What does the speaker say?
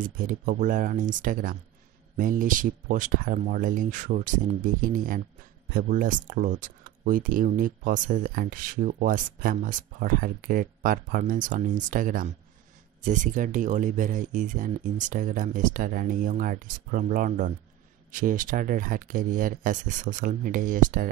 Is very popular on Instagram. Mainly she posts her modeling shoots in bikini and fabulous clothes with unique poses, and she was famous for her great performance on Instagram. Jessica De Oliveira is an Instagram star and young artist from London. She started her career as a social media star.